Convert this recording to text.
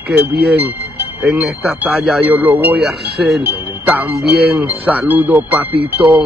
Qué bien, en esta talla yo lo voy a hacer también. Saludo Patitón.